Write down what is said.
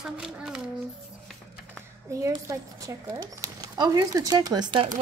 Something else. Here's like the checklist. Oh, here's the checklist. That